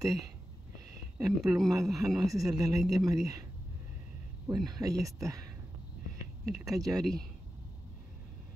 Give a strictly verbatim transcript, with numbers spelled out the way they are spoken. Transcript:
Emplumado. Ah, no, ese es el de la India María. Bueno, ahí está el Cayari.